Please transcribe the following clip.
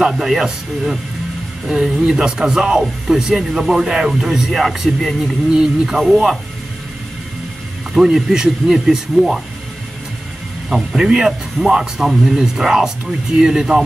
Да, я не досказал. То есть я не добавляю в друзья к себе никого, кто не пишет мне письмо. Там, привет, Макс, там, или здравствуйте, или там.